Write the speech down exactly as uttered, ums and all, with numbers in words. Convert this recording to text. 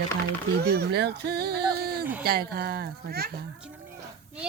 นะคะที่ดื่มแล้วชื่นใจค่ะ สวัสดีค่ะ